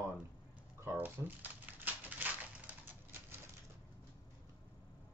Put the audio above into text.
Karlsson.